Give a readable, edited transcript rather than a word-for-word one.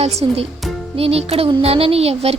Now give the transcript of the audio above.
నేను ఇక్కడ ఉన్నానని ఎవ్వరికి.